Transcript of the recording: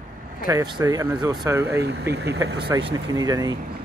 KFC, and there's also a BP petrol station if you need any.